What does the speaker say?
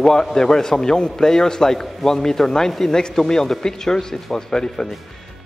There were some young players like 1.90 meter next to me on the pictures. It was very funny.